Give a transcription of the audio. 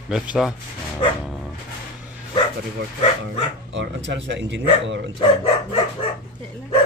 MEPSA? Ah. Factory worker or unsa siya, engineer or unsa?